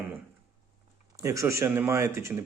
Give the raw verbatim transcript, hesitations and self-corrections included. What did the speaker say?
Якщо ще не маєте чи не